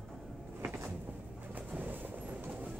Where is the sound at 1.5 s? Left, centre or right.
Right.